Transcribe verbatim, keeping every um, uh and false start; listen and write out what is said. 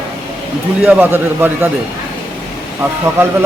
ধুলিয়া বাজারের বাড়ি তাদের। আর সকালবেলা।